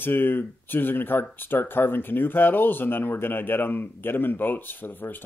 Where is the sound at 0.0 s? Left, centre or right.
Left.